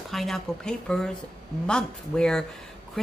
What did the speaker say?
Pineapple Papers month where